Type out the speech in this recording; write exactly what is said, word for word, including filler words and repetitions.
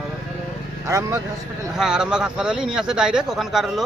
Arambagh hospital. হ্যাঁ, আরামবাগ হাসপাতালেই নিয়ে আসে ডাইরেক্ট ওখানকার লোক।